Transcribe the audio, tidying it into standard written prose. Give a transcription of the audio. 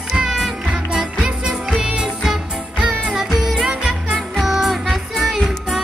Σένα κρατήσεις πίσω, αλλά πύρο και κανόνα.